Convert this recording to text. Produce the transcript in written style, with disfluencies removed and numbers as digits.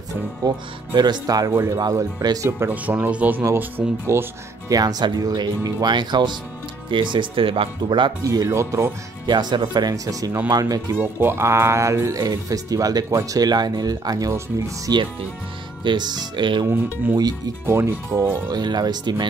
Funko, pero está algo elevado el precio, pero son los dos nuevos Funkos que han salido de Amy Winehouse, que es este de Back to Black y el otro que hace referencia, si no mal me equivoco, al Festival de Coachella en el año 2007, que es un muy icónico en la vestimenta.